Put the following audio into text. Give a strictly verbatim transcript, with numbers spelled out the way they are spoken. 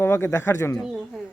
বাবাকে দেখার জন্য। জন্য, হ্যাঁ।